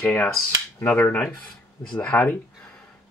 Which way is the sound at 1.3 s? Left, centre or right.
Centre.